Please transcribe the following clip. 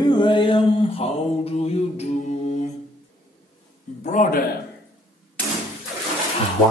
Here I am, how do you do? Brother.